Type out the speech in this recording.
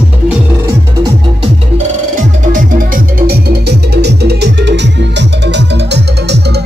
(no speech)